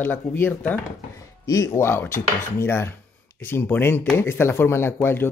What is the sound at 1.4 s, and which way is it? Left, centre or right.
Speech, left.